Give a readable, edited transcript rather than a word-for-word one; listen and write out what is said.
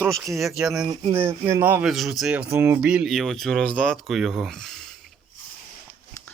Трошки як я не ненавиджу цей автомобіль і оцю роздатку його.